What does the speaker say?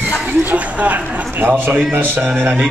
I also need my son, and I need